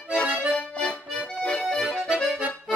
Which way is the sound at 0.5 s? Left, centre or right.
Left.